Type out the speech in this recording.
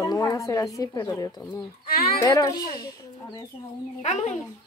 No van a ser así, pero de otro modo. Pero a veces a uno le toca.